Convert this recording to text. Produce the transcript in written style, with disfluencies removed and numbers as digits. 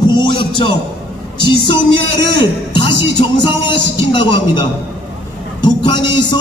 보호협정 지소미아를 다시 정상화시킨다고 합니다. 북한이.